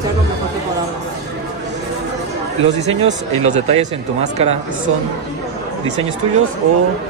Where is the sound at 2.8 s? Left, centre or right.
Centre.